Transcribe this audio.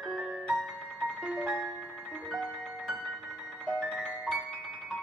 (no speech)